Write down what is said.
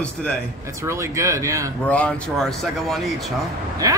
Today. It's really good, yeah. We're on to our second one each, huh? Yeah.